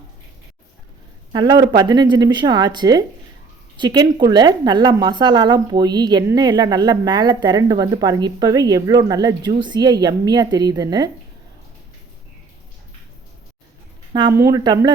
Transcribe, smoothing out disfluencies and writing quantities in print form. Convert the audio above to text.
நல்லா ஒரு 15 நிமிஷம் ஆச்சு. சிக்கனுக்குள்ளே நல்லா மசாலாலாம் போய் எண்ணெய் எல்லாம் நல்லா மேலே திரண்டு வந்து பாருங்கள். இப்போவே எவ்வளோ நல்லா ஜூஸியாக எம்மியாக தெரியுதுன்னு. நான் 3 டம்ளர்.